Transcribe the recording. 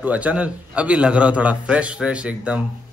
To our channel. अभी लग रहा हूँ थोड़ा फ्रेश फ्रेश एकदम।